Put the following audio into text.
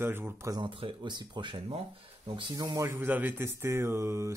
Ça, je vous le présenterai aussi prochainement. Donc sinon, moi, je vous avais testé.